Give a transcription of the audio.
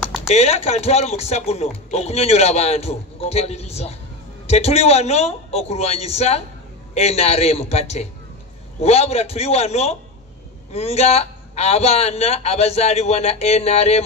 Era kantwala omukisa guno okunyonyola abantu. Ng'omaliriza. Tetuli wano okulwanyisa NRM party, wabula tuli wano nga abaana abazaalibwa na NRM.